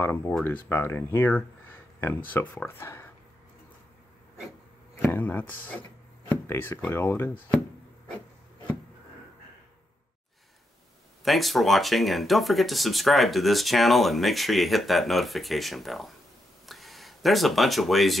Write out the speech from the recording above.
Bottom board is about in here, and so forth. And that's basically all it is. Thanks for watching, and don't forget to subscribe to this channel and make sure you hit that notification bell. There's a bunch of ways